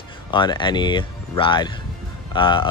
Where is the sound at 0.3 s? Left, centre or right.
Centre.